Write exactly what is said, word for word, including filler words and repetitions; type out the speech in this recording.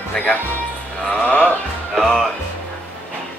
Này kìa. Đó, rồi.